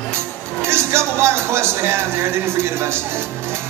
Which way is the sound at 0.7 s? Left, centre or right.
Right.